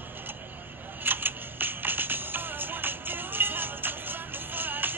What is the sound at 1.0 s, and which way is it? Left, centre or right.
Music, right.